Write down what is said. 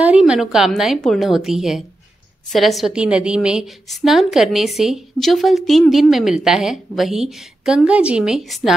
सारी मनोकामनाएं पूर्ण होती है। सरस्वती नदी में स्नान करने से जो फल 3 दिन में मिलता है, वही गंगा जी में स्नान।